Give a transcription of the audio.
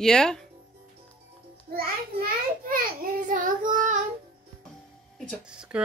Yeah? Black my pen is all gone. It's a